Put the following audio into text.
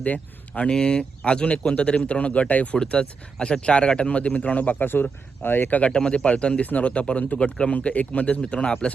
आणि अजून एक कोणता तरी मित्रांनो गट आहे पुढचाच. अशा चार गटांमध्ये मित्रांनो बकासूर एका गटामध्ये पळताना दिसणार होता, परंतु गट क्रमांक 1मध्येच मित्रांनो आपल्या.